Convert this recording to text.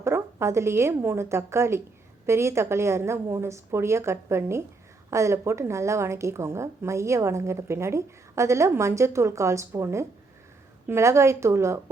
அப்புறம் அதுலேயே 3 தக்காளி, பெரிய தக்காளியாக இருந்தால் 3 பொடியாக கட் பண்ணி அதில் போட்டு நல்லா வணக்கிக்கோங்க. மைய வணங்கின பின்னாடி அதில் மஞ்சத்தூள் 1/4 ஸ்பூனு, மிளகாய்த்தூள்.